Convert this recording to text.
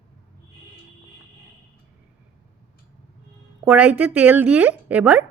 কড়াইতে তেল দিয়ে এবার